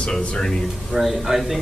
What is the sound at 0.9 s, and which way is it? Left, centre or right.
Speech, centre.